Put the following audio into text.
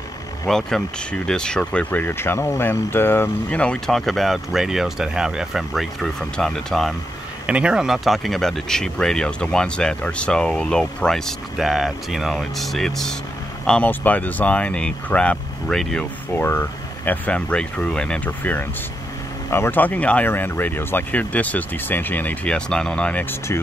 Welcome to this shortwave radio channel, and you know, we talk about radios that have FM breakthrough from time to time. And here I'm not talking about the cheap radios, the ones that are so low priced that, you know, it's almost by design a crap radio for FM breakthrough and interference. We're talking higher end radios. Like here, this is the Sangean ATS 909X2.